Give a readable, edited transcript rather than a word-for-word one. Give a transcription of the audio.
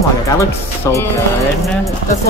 Oh my god, that looks so good. That's